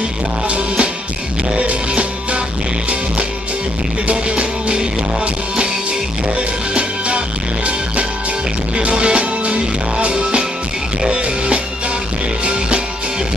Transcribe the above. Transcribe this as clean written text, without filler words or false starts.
Hey, not me. You picking on your. Hey, not me. You picking on your. Hey, not me.